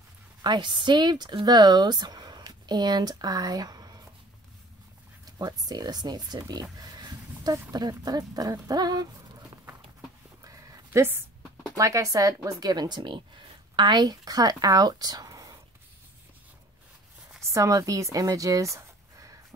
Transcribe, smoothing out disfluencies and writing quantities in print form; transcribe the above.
I saved those, and let's see, this needs to be, da, da, da, da, da, da, da. This, like I said, was given to me. I cut out some of these images.